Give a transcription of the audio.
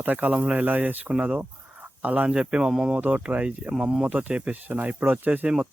పాతకాలంలో ఎలా చేసుకున్నదో అలా అని చెప్పి మా అమ్మమ్మతో చేపిస్తున్నా. ఇప్పుడు వచ్చేసి.